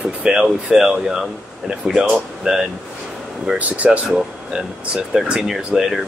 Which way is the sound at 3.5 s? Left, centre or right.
Right.